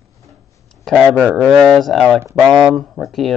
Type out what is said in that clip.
Keibert Ruiz, Alec Bohm, Rookie